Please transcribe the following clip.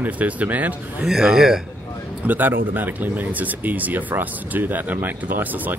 If there's demand. Yeah. But that automatically means it's easier for us to do that and make devices like